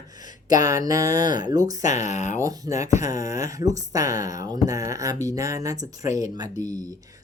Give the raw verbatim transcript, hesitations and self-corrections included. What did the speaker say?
กาน่าลูกสาวนะคะ ลูกสาวนะอาบีน่าน่าจะ train มาดี